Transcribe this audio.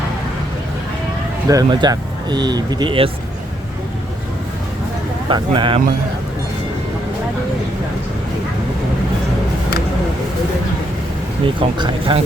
เดินมาจากBTS ปากน้ำ มีของขายข้าง